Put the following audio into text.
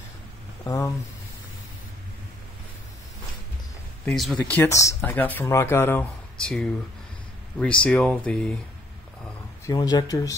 These were the kits I got from RockAuto to reseal the fuel injectors.